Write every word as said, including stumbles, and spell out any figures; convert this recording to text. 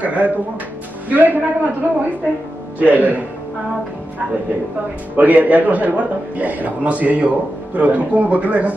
Cargada de todo. Yo le dejé en la cama, ¿tú lo moviste? Sí, ahí lo dejé. Ah, ok. Ah, todo bien. Porque ya, ya conocía el cuarto. Ya, ya lo conocía yo. Pero tú, ¿cómo? ¿Por qué la dejaste?